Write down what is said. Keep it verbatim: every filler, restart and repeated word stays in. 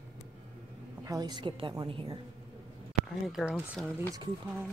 I'll probably skip that one here. All right, girls, so these coupons.